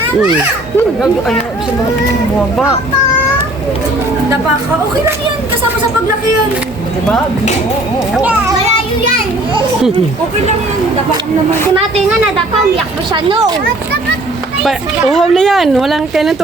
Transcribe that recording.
Ay, siya bumaba. Dapa ka. Okay lang yan. Kasama sa paglaki yan. Diba? Oo. Malayo yan. Okay lang yan. Dapa lang naman. Si Mate nga nadapa, umiyak pa siya. No! Uhaw na yan. Walang kailan.